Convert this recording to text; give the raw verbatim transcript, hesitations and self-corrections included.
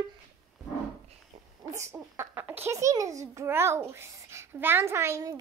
Kissing is gross. Valentine's.